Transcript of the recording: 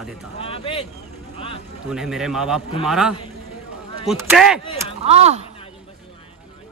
देता। तूने मेरे माँ बाप को मारा, कुत्ते।